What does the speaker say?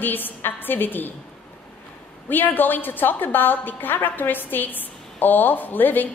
This activity, we are going to talk about the characteristics of living.